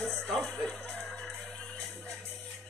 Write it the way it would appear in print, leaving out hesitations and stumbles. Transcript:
Stop it.